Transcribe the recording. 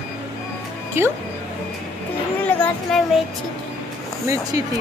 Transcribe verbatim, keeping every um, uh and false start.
क्यों? नहीं लगा, इसमें मिर्ची थी। मिर्ची थी।